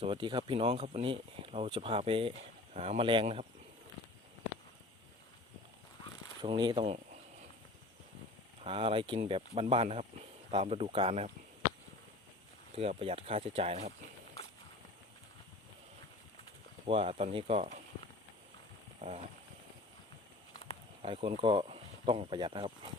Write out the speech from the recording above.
สวัสดีครับพี่น้องครับวันนี้เราจะพาไปหาแมลงนะครับ ช่วงนี้ต้องหาอะไรกินแบบบ้านๆนะครับ ตามฤดูกาลนะครับ เพื่อประหยัดค่าใช้จ่ายนะครับ เพราะว่าตอนนี้ก็ หลายคนก็ต้องประหยัดนะครับ